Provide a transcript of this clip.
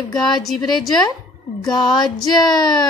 गा जीब रे जर, गाजर।